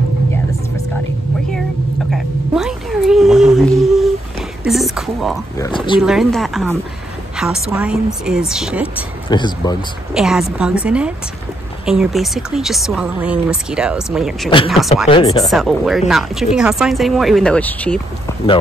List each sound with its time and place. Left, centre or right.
2.1 s a sound: centre
5.9 s speech: centre
9.3 s speech: centre
10.1 s speech: centre
15.0 s speech: centre
15.4 s speech: centre